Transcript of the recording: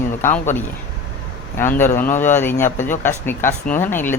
તો કામ કરીએ. અંદર તો ન જવા દે. અહીંયા આપણે જો કાચનું છે ને એટલે.